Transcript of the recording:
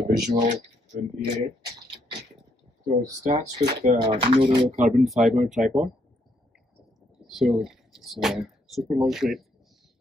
Visual and EA. So it starts with the Inodo carbon fiber tripod. So it's super lightweight.